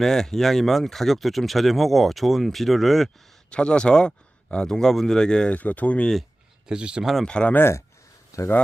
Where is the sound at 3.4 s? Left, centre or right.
Centre.